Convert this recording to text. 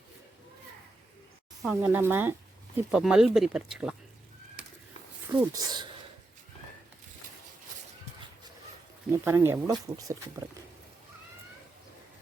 வாங்க நம்ம இப்போ மல்பெரி பறிச்சுக்கலாம். ஃப்ரூட்ஸ் இங்கே பாருங்கள், எவ்வளோ ஃப்ரூட்ஸ் இருக்குது பாருங்கள்.